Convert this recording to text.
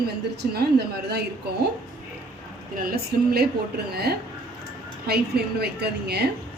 வெந்துருச்சுன்னா இந்த மாதிரி தான் இருக்கும். இது நல்லா ஸ்லிம்லேயே போட்டுருங்க, ஹை ஃப்ளேமில் வைக்காதீங்க.